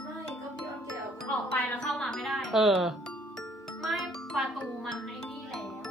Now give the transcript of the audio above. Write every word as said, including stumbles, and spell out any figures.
ไม่ก็พี่อ้อนแกออก ออกไปแล้วเข้ามาไม่ได้ เออ ไม่ประตูมันไอ้นี่แล้ว